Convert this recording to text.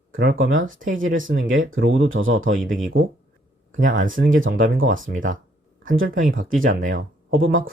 그럴 거면 스테이지를 쓰는 게 draw도 져서 더 이득이고 그냥 안 쓰는 게 정답인 것 같습니다. 한 줄 평이 바뀌지 않네요. 허브마.